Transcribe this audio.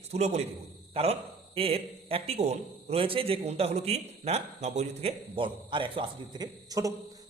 স্থূলকোণী ত্রিভুজ, কারণ এর একটি কোণ রয়েছে যে কোণটা হলো কি না 90 ডিগ্রি থেকে বড় আর 180 ডিগ্রি থেকে ছোট।